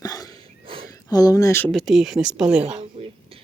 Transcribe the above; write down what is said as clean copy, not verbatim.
Головне, щоб ти їх не спалила. Реагує.